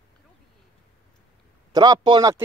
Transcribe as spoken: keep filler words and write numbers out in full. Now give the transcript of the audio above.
Trappolnak.